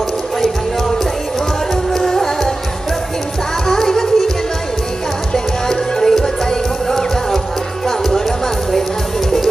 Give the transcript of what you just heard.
ไว้ข้างนอกใจทรมานรักทิมสายวันที่กันไว้ในการแต่งงานในหัวใจของน้องก้าวผ่านความทรมานไว้หามี